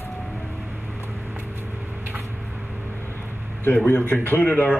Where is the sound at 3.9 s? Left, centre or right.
Left.